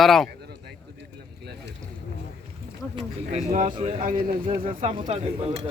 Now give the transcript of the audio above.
দাঁড়াও।